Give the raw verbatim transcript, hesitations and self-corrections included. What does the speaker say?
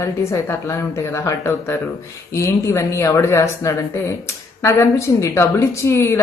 అయితే అట్లానే ఉంటాయి కదా, హర్ట్ అవుతారు. ఏంటి ఇవన్నీ ఎవడు చేస్తున్నాడంటే నాకు అనిపించింది డబ్బులు ఇచ్చి.